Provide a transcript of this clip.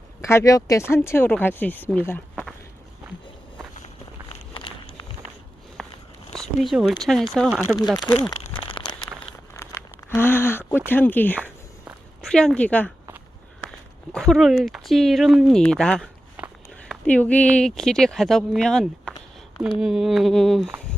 가볍게 산책으로 갈 수 있습니다. 숲이 좀 울창해서 아름답고요. 아, 꽃향기, 풀향기가 코를 찌릅니다. 근데 여기 길에 가다 보면